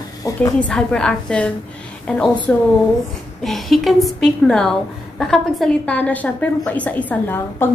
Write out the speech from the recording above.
Okay, he's hyperactive and also he can speak now. Nakapagsalita na siya, pero pa isa-isa lang. Pag